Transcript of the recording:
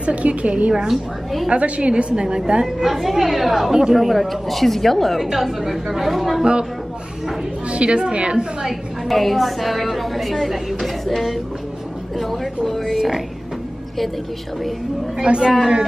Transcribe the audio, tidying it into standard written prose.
So cute, Katie Brown. I was actually gonna do something like that. I don't know what I. She's yellow. Well, she does tan. Okay, so first I sit in all her glory. Sorry. Okay, thank you, Shelby. Yeah.